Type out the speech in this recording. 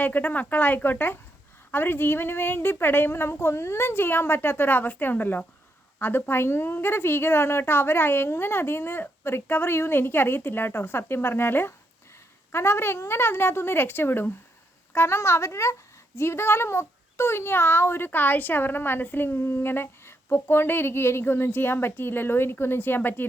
ആയിക്കോട്ടെ മക്കളായിക്കോട്ടെ, അവർ ജീവന് വേണ്ടി പെടയുമ്പോൾ നമുക്കൊന്നും ചെയ്യാൻ പറ്റാത്തൊരവസ്ഥയുണ്ടല്ലോ, അത് ഭയങ്കര ഭീകരമാണ് കേട്ടോ. അവർ എങ്ങനെ അതിൽ നിന്ന് റിക്കവർ ചെയ്യുമെന്ന് എനിക്കറിയത്തില്ല കേട്ടോ സത്യം പറഞ്ഞാൽ. കാരണം അവരെങ്ങനെ അതിനകത്തുനിന്ന് രക്ഷപ്പെടും? കാരണം അവരുടെ ജീവിതകാലം മൊത്തം ഇനി ആ ഒരു കാഴ്ച അവരുടെ മനസ്സിലിങ്ങനെ പൊക്കോണ്ടേ ഇരിക്കും, എനിക്കൊന്നും ചെയ്യാൻ പറ്റിയില്ലല്ലോ, എനിക്കൊന്നും ചെയ്യാൻ പറ്റിയില്ല.